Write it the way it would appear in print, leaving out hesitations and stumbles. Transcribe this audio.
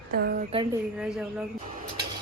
તો કન્ટિન્યુ રહેજો વ્લોગ.